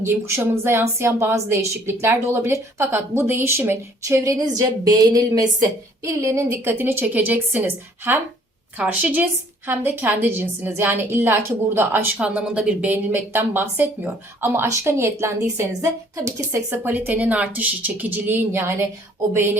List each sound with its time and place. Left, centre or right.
0.0 s a woman's voice: right
4.9 s speech: right
6.0 s speech: right
12.2 s speech: centre; by 16.7 s right
16.7 s speech: right